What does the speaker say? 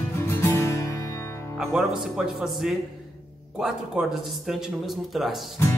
Agora você pode fazer quatro cordas distantes no mesmo traste.